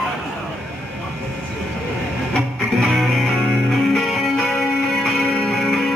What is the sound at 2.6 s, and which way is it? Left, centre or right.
Music, centre.